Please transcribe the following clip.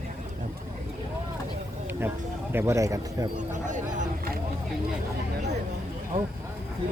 ครับ ครับได้บ่ได้กันครับ